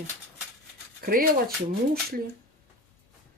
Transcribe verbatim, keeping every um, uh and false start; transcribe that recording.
Крила чи мушлі.